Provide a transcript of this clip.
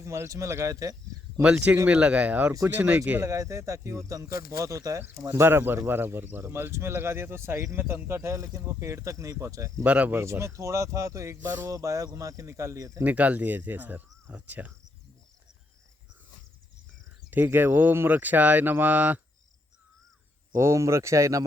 Mulch में लगाए थे। मल्चिंग में लगाया और कुछ नहीं इसलिए मल्च में किए। लगाए थे ताकि वो तनकट बहुत होता है हमारे बराबर। तो मल्च में लगा दिया तो साइड में तनकट है, लेकिन वो पेड़ तक नहीं पहुंचा है। बीच में थोड़ा था तो एक बार वो बाया घुमा के निकाल लिए थे। निकाल दिए थे। हाँ। सर, अच्छा, ठीक है। ओम वृक्षाय नमः, ओम वृक्षाय नमः।